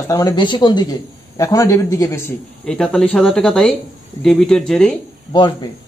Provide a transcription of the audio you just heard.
তার মানে বেশি কোন দিকে? এখনো ডেবিট দিকে বেশি। এই 43,000 টাকা তাই ডেবিটের জেরেই বসবে।